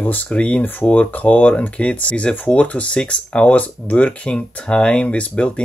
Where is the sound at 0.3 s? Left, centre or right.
Left.